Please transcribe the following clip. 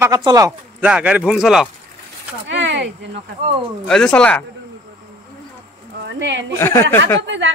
পাকাত চলাও, যা গাড়ি ভুম চলাও। এই যে চলা।